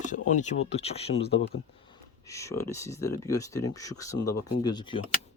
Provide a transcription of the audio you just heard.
İşte 12 voltluk çıkışımızda bakın. Şöyle sizlere bir göstereyim. Şu kısımda bakın gözüküyor.